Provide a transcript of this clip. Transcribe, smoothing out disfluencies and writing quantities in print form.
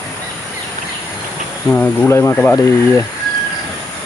Mga gulay mga kabady.